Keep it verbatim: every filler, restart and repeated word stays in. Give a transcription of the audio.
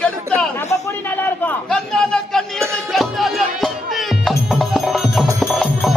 கெடுத்தார். நம்ம கூடி நல்லா இருக்கும். கண்ணால கண்ணியனை கண்ணால திட்டி.